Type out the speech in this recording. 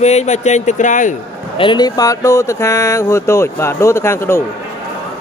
វែងបាទចេញទៅក្រៅឥឡូវនេះបាល់ដូរទៅខាងហួរតូចបាទដូរទៅខាងកដោ។